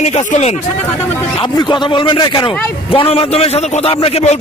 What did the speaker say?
কাজ করলেন? আপনি কথা বলবেন না কেন? গণমাধ্যমের সাথে কথা আপনাকে বলতে।